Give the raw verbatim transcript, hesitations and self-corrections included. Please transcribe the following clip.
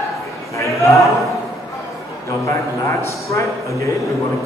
And down, your back lat spread. Again, we want to